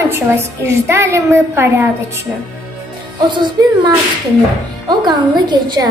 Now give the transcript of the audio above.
Кончилось, и ждали мы порядочно. 31 mart günü, o qanlı gecə.